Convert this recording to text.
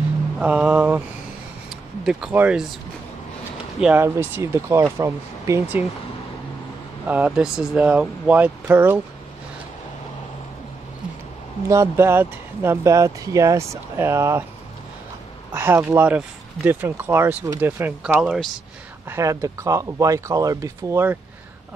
The car is, yeah, I received the car from painting. This is the white pearl. Not bad, not bad. Yes, I have a lot of different cars with different colors. I had the white color before.